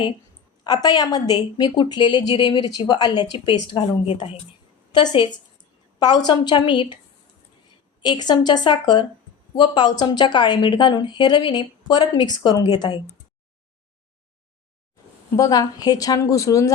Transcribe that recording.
आता यामध्ये मी कुटलेले जिरे, मिरची व आल्याची पेस्ट घालून घेत आहे. तसेच पाव चमचा मीठ, 1 चमचा साखर व पाव चमचा काळे मीठ घालून हे रवीने परत मिक्स करून घेत आहे. बघा, हे छान घुसळून.